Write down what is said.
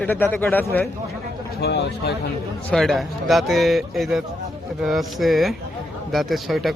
এটা দাঁতে কয়টা আছে ভাই? ছয়টা দাঁতে। এই দাঁত এটা হচ্ছে দাঁতে ছয়টা।